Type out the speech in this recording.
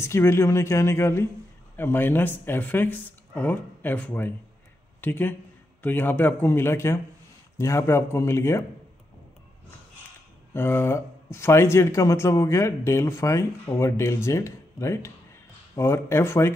इसकी वैल्यू हमने क्या निकाली, minus F x और एफ वाई, ठीक है। तो यहाँ पे आपको मिला क्या, यहाँ पे आपको मिल गया फाई जेड का मतलब हो गया del phi over del z, right, और एफ वाई।